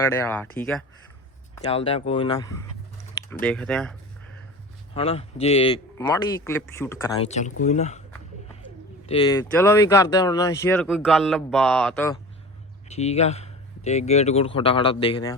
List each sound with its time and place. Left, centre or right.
0.0 s speech: centre
1.5 s speech: centre
4.9 s speech: centre
7.3 s speech: left
9.0 s speech: centre
12.9 s speech: centre